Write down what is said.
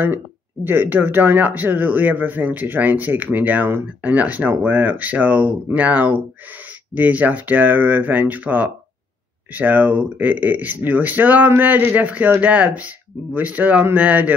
They've done absolutely everything to try and take me down, and that's not worked. So now these after a revenge plot. So we're still on murder, Death Kill Debz. We're still on murder.